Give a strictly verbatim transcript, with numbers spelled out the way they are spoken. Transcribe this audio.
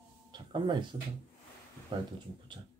잠깐만 있어봐. 오빠 애들 좀 보자.